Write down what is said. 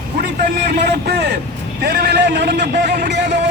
குடி தண்ணீர் மறுப்பு, தெருவிலே நடந்து போக முடியாத.